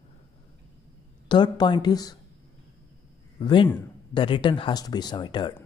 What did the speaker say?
Third point is when the return has to be submitted.